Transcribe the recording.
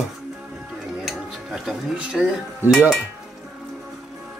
Dann tun wir unsere Kartoffeln hinstellen. Ja.